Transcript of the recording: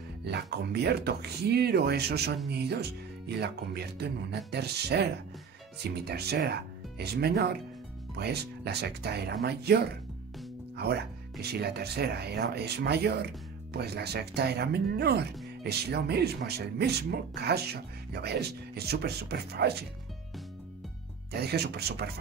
La convierto, giro esos sonidos y la convierto en una tercera. Si mi tercera es menor, pues la sexta era mayor. Ahora, que si la tercera es mayor, pues la sexta era menor. Es lo mismo, es el mismo caso. ¿Lo ves? Es súper, súper fácil. Ya dije súper, súper fácil.